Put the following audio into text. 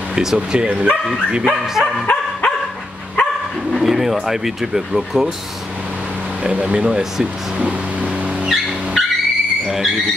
It's okay, and we are giving him an IV drip of glucose and amino acids, and he'll be